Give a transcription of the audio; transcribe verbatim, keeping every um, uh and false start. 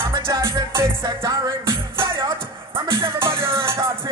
I'm a driving big set of rims. Fly out, I'm everybody a record.